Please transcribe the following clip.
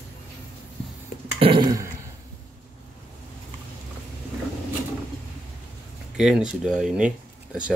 Oke, ini sudah ini. Kita siap.